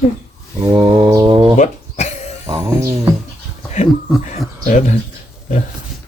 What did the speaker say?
โอ้ เบิด อ๋อ เออ